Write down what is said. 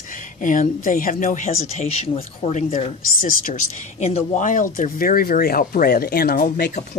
And they have no hesitation with courting their sisters. In the wild, they're very, very outbred, and I'll make a point.